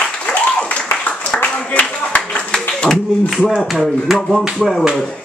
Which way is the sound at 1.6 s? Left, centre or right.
Left.